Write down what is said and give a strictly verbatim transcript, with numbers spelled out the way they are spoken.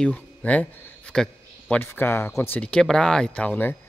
Né? Fica, pode ficar, acontecer de quebrar e tal, né?